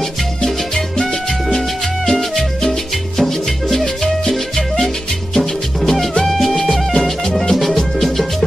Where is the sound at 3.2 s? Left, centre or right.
Centre.